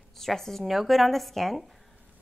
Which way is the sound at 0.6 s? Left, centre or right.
Centre.